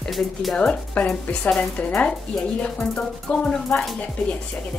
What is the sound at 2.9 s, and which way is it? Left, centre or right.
Speech, left.